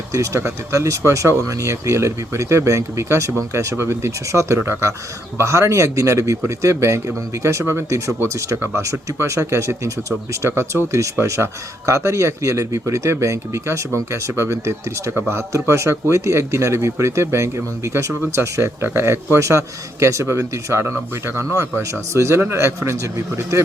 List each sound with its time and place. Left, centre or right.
0.1 s speech: right